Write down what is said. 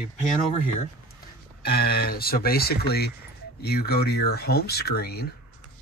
Pan over here. And so basically you go to your home screen.